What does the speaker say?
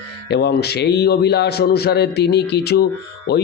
এবং সেই অভিলাষ অনুসারে তিনি কিছু।